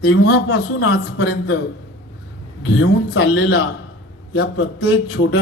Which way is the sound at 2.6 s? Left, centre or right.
Left.